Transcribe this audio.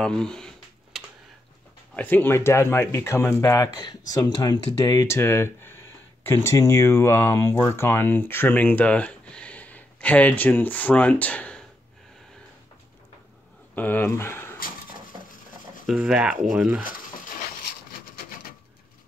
I think my dad might be coming back sometime today to continue work on trimming the hedge in front. That one.